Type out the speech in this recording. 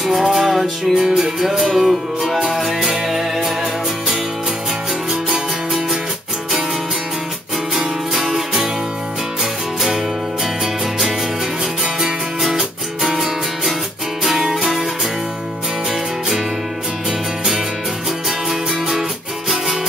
Want you to know who I am.